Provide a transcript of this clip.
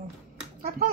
I probably